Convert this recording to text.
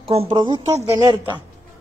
Con productos de Nerka.